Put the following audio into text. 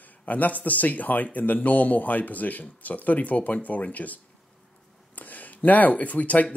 And that's the seat height in the normal high position, so 34.4 inches. Now, if we take